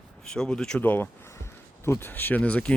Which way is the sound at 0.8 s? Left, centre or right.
Left.